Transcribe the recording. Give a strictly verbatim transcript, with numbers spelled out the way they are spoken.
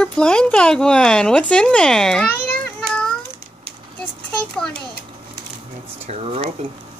Blind bag one. What's in there? I don't know. There's tape on it. Let's tear her open.